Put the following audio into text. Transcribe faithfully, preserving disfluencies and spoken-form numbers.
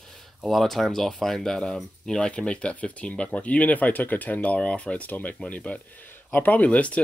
A lot of times I'll find that, um, you know, I can make that fifteen buck mark. Even if I took a ten dollar offer, I'd still make money. But I'll probably list it.